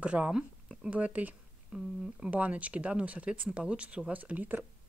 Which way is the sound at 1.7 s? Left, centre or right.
Centre.